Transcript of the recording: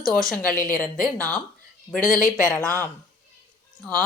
தோஷங்களிலிருந்து நாம் விடுதலை பெறலாம்.